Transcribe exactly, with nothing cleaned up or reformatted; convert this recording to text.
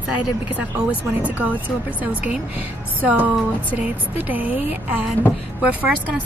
Excited because I've always wanted to go to a Brazil's game. So today it's the day, and we're first gonna